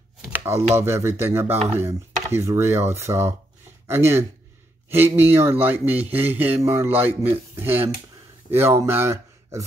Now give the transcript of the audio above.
I love everything about him. He's real. So, again, hate me or like me, hate him or like him, it don't matter. As